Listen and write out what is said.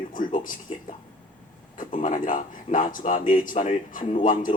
굴복시키겠다. 그뿐만 아니라 나주가 내 집안을 한 왕조로.